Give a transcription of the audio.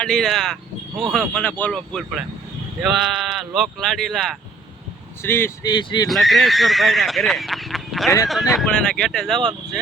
લાડીલા, હું મને બોલવા ભૂલ પડે, એવા લોક લાડીલા શ્રી શ્રી શ્રી લગ્નેશ્વરભાઈના ઘરે, ઘરે તો નહીં પણ એના ગેટે જવાનું છે.